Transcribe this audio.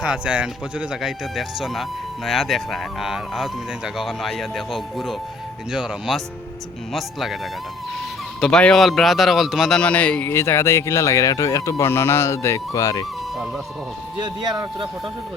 আছে এন্ড প্রচুর জায়গা এটা দেখছো না, নয়া দেখ রায়। আর তুমি জানি জায়গা ওখানে আইয়া দেখো, ঘুরো, এনজয় করো, মস্ত মস্ত লাগে জায়গাটা। তো ভাই অকল, ব্রাদার অকল, তোমাদের মানে এই জায়গাটা কিলা লাগে একটু একটু বর্ণনা দেখো। আরে। যে দিয়ার আর তোরা ফটোশুট।